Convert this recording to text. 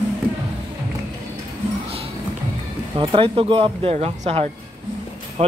Oh, try to go up there, no? Sa heart.